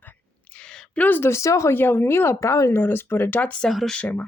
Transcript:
Плюс до всього я вміла правильно розпоряджатися грошима.